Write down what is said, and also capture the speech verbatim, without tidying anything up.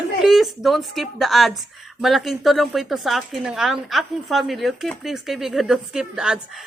Please don't skip the ads. Malaking tulong po ito sa akin ng am- aking family. Okay, please, kaibigan, don't skip the ads.